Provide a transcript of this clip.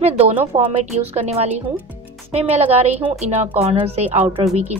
मैं दोनों format use करने वाली हूँ। इसमें मैं लगा रही हूँ इनर कॉर्नर से आउटर we की।